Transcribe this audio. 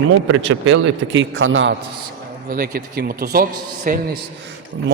Йому причепили такий канат, великий такий мотузок, сильний.